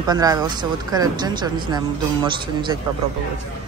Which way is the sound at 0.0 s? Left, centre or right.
Centre.